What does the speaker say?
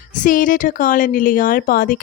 சீரற்ற காலநிலையால்.